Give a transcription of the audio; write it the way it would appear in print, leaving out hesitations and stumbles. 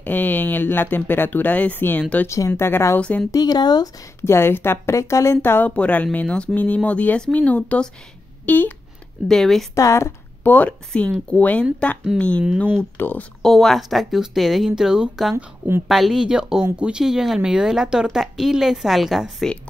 En la temperatura de 180 grados centígrados. Ya debe estar precalentado por al menos mínimo 10 minutos y debe estar por 50 minutos o hasta que ustedes introduzcan un palillo o un cuchillo en el medio de la torta y le salga seco.